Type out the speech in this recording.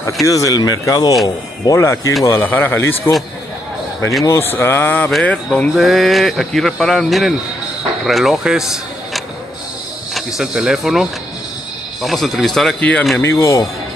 Aquí desde el mercado Bola, aquí en Guadalajara, Jalisco, venimos a ver dónde aquí reparan, miren, relojes. Aquí está el teléfono. Vamos a entrevistar aquí a mi amigo.